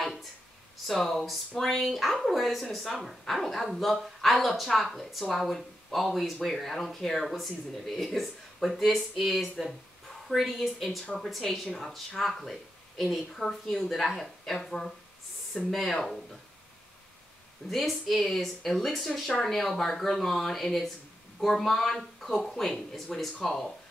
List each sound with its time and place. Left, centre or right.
0.8 s speech: centre
17.6 s speech: centre